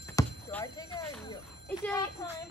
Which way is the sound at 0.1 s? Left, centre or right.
Centre.